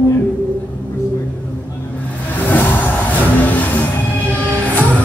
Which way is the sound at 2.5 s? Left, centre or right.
Left.